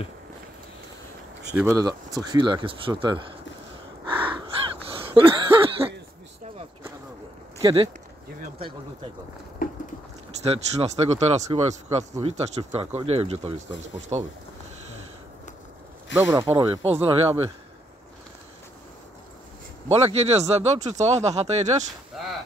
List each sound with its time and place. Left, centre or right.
1.5 s speech: centre
1.8 s speech: centre
4.8 s a sound: right
7.6 s speech: right
9.6 s a sound: left
10.4 s speech: right
16.2 s speech: centre
19.9 s speech: right
22.1 s a sound: centre